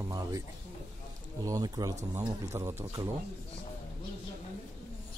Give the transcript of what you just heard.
మావి లోనికి వెళుతున్నాం ఒకరి తర్వాత ఒకరు.